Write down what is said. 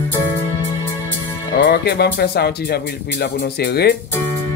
Ok, ban m fè sa yon ti jan pou la pou nou se re.